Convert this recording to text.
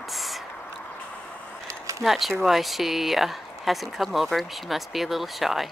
Not sure why she hasn't come over. She must be a little shy.